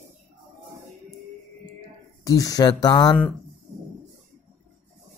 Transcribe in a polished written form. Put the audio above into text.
कि शैतान।